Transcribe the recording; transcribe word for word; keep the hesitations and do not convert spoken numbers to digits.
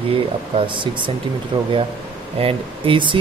ये आपका six centimetre हो गया। And A C.